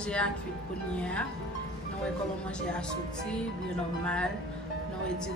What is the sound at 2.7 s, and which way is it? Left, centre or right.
Speech, centre.